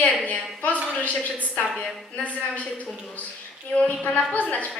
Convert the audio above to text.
Wiernie, pozwól, że się przedstawię. Nazywam się Tumnus. Miło mi pana poznać,